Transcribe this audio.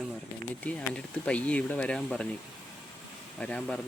പറഞ്ഞു. എന്നിട്ട് അവന്റെ അടുത്ത് പയ്യെ ഇവിടെ വരാൻ പറഞ്ഞു.